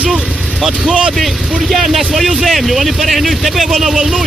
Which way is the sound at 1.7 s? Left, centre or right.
Centre.